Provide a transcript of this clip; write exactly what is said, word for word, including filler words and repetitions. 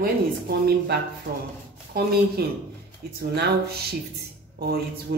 When it's coming back from coming in, it will now shift or it will.